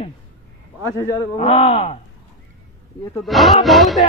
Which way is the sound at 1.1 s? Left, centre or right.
Left.